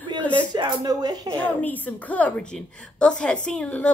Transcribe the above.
We'll let y'all know what happened. Y'all need some coverage. And us had seen a little.